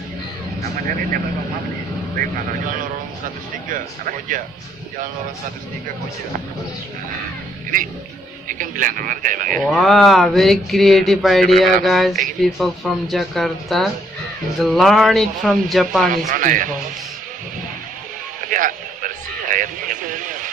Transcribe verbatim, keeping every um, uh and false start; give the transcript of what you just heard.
Nama daerah ini apa, Bang? Maaf nih, saya nggak tahu juga. Jalan Lorong seratus tiga, Apa? Koja. Jalan Lorong seratus tiga Koja. Ini ini kan pilihan warga ya, Bang, ya? Wow, very creative idea, guys. People from Jakarta, they learn it from Japanese people. Tapi ah, bersih airnya ya, Bang.